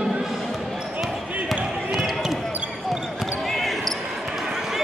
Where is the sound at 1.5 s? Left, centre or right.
Centre.